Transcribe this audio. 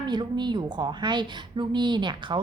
มีลูกหนี้อยู่ขอให้ลูกหนี้เนี่ยเขา